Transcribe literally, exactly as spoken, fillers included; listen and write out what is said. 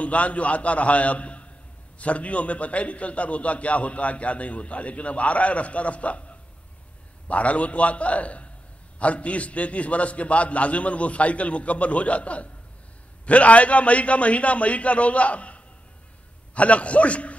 रमज़ान जो आता रहा है, अब सर्दियों में पता ही नहीं चलता रोज़ा क्या होता है क्या नहीं होता, लेकिन अब आ रहा है रफ्ता रफ्ता। बहरहाल वो तो आता है, हर तीस तैंतीस बरस के बाद लाजिमन वो साइकिल मुकम्मल हो जाता है। फिर आएगा मई का महीना, मई का रोज़ा, हलक खुश्क।